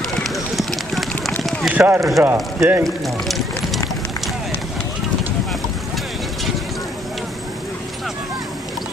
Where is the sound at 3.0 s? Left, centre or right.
Centre.